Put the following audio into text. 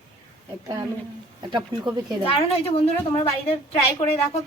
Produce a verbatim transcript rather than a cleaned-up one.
একটা আলু, একটা ফুলকপি খেয়ে দাও। দারুণ হয়েছে বন্ধুরা, তোমরা বাড়িতে ট্রাই করে দেখো।